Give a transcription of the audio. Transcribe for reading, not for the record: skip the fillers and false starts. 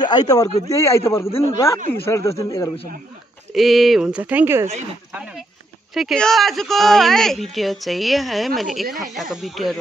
आइतबारको, त्यही आइतबारको दिन राति 10:30 देखि 11 बजीसम्म। ए हुन्छ, thank you. ठिकै। यो आजको यो मेरो भिडियो चाहिँ है, मैले एक हप्ताको भिडियोहरू।